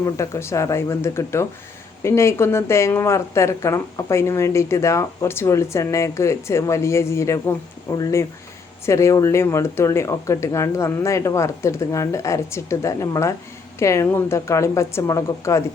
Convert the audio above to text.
മുട്ടൊക്കെ ഉഷാറായി വെന്ത് കിട്ടും. പിന്നെ അതിക്കൊന്ന് തേങ്ങ വറുത്തരക്കണം. അപ്പം അതിന് വേണ്ടിയിട്ട് ഇതാ കുറച്ച് വെളിച്ചെണ്ണയ്ക്ക് വലിയ ജീരകവും ഉള്ളിയും ചെറിയ ഉള്ളിയും വെളുത്തുള്ളിയും ഒക്കെ ഇട്ടുകാണ്ട് നന്നായിട്ട് വറുത്തെടുത്തുകാണ്ട് അരച്ചിട്ട് ഇതാ നമ്മളെ കിഴങ്ങും തക്കാളിയും പച്ചമുളകൊക്കെ.